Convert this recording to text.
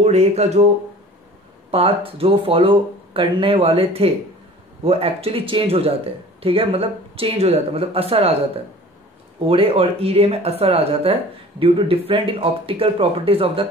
रे का जो पाथ जो फॉलो करने वाले थे वो एक्चुअली चेंज हो जाते हैं, ठीक है, मतलब चेंज हो जाता है, मतलब असर आ जाता है, ओ रे और ई रे में असर आ जाता है due to different in optical properties of the।